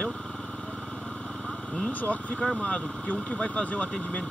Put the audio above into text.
Um só que fica armado, porque um que vai fazer o atendimento.